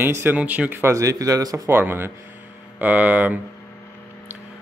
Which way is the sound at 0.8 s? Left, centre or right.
Right.